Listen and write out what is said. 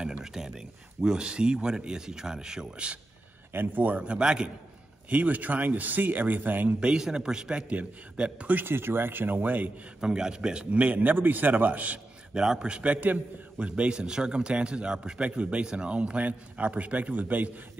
Understanding. We'll see what it is he's trying to show us. And for Habakkuk, he was trying to see everything based on a perspective that pushed his direction away from God's best. May it never be said of us that our perspective was based in circumstances, our perspective was based on our own plan, our perspective was based.